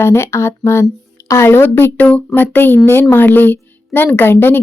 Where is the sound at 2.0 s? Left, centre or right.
Left.